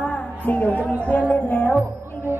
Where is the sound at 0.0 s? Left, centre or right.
Left.